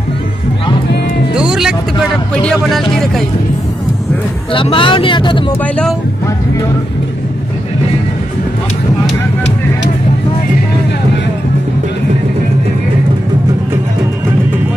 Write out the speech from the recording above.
दूर लगते वीडियो बनाती रे कहीं लंबा नहीं आता तो मोबाइल हो।